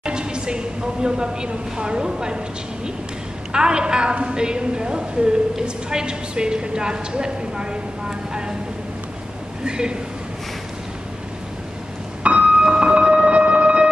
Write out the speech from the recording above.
Going to be singing O mio babbino caro by Puccini. I am a young girl who is trying to persuade her dad to let me marry the man I am.